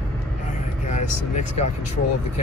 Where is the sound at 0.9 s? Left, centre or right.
Left.